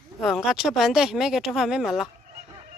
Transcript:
Ờ, ngã cho bạn đây, mấy cái trong mấy mà lo.